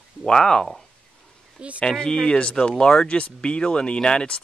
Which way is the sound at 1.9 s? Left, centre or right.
Centre.